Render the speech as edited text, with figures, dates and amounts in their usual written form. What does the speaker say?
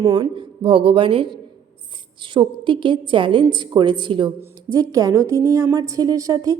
মন ভগবানের শক্তিকে চ্যালেঞ্জ করেছিল যে কেন তিনি আমার ছেলের সাথে।